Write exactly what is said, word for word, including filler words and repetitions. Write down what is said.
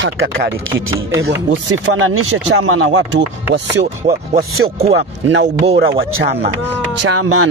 Mpaka Kalikiti. Usifananishe Chama na watu wasio wasiokuwa na ubora wa Chama. Chama.